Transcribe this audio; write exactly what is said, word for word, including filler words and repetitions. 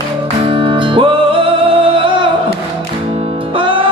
Whoa.